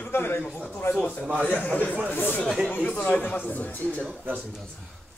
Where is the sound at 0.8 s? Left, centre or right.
Left.